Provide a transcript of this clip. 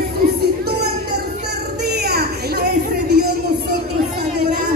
Resucitó al tercer día. A ese Dios nosotros adoramos.